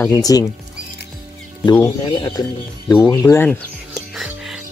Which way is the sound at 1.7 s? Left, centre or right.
Centre.